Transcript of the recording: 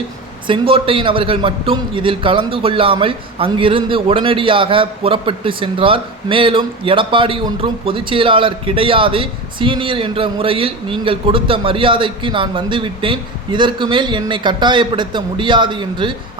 செங்கோட்டையன் அவர்கள் மட்டும் இதில் கலந்து கொள்ளாமல் அங்கிருந்து உடனடியாக புறப்பட்டு சென்றார். மேலும் எடப்பாடி ஒன்றும் பொதுச் செயலாளர் கிடையாது, சீனியர் என்ற முறையில் நீங்கள் கொடுத்த மரியாதைக்கு நான் வந்துவிட்டேன், இதற்கு மேல் என்னை கட்டாயப்படுத்த முடியாது என்று.